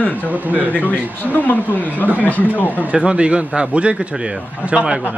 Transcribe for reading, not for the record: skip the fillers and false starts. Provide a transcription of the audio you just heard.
저거 동물댕댕. 신동망통인가? 죄송한데 이건 다 모자이크 처리예요. 저 말고는.